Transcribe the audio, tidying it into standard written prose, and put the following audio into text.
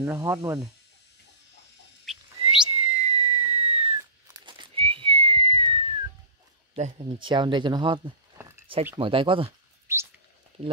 Nó hót luôn này. Đây, mình treo lên đây cho nó hót. Xách mỏi tay quá rồi.